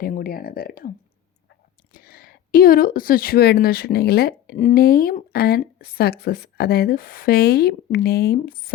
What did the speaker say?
കൂടിയാണിത് കേട്ടോ. ഈ ഒരു സ്വിച്ച് വേർഡ് എന്ന് വെച്ചിട്ടുണ്ടെങ്കിൽ name and success, അതായത് ഫെയിം, നെയിം,